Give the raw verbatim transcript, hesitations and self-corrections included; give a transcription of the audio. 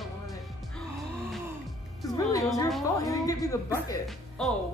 Want it. Because really, it was your fault. You didn't get me the bucket. Oh.